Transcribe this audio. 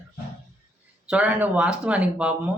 చూడండి, వాస్తవానికి పాపము.